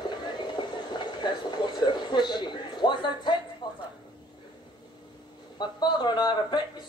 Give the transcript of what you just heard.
That's Potter. Why so tense, Potter? My father and I have a bet, you